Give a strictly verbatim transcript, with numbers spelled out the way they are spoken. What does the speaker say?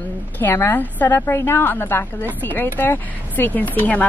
Camera set up right now on the back of the seat right there so we can see him up.